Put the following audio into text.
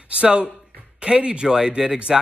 So Katie Joy did exactly